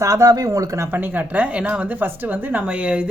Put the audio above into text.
சாதாவே உங்களுக்கு நான் பண்ணி காட்டுறேன். ஏன்னா வந்து ஃபஸ்ட்டு வந்து நம்ம இது.